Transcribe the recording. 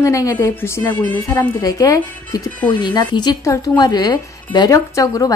은행에 대해 불신하고 있는 사람들에게 비트코인이나 디지털 통화를 매력적으로.